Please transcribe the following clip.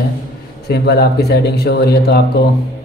Simple आपकी setting show हो रही है तो आपको।